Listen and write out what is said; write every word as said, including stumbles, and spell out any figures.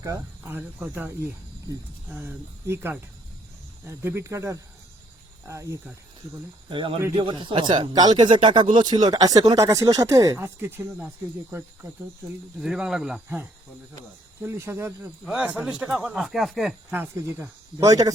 আর কয়টা ইয়ে ই card, debit card আর আহ, ইয়ে কার্ড, কি বলে? আমার ভিডিও করতেছো? আচ্ছা, কালকে যে টাকাগুলো ছিল, আজকে কোনো টাকা ছিল সাথে? আজকে ছিল না, আজকে যে কত কত চল্লিশ বাংলাগুলা। হ্যাঁ, চল্লিশ হাজার। চল্লিশ টাকা। আজকে আজকে হ্যাঁ, আজকে যেটা। কয় টাকা?